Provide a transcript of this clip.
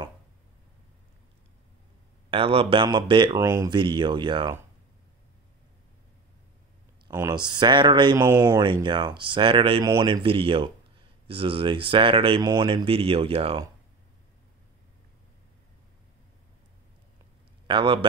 Alabama bedroom video, y'all. On a Saturday morning, y'all. Saturday morning video. This is a Saturday morning video, y'all. Alabama.